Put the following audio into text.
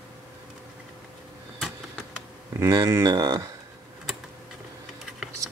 And then let's